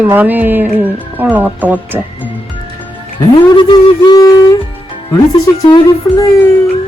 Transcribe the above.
많이 올라왔다, 맞지? 에이, 우리 두식이. 우리 두식 제일 이쁘네.